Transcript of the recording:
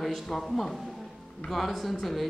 Ești tu acum? Doar să înțelegi.